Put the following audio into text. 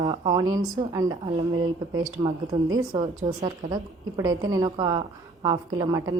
Onions and అల్లం వెల్లుల్లిపాయ paste మగ్గుతుంది. So చూసారు కదా, ఇప్పుడైతే నేను ఒక half kilo mutton.